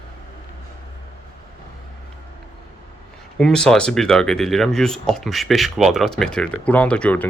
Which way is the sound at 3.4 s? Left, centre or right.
Centre.